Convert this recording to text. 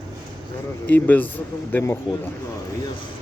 І без димохода.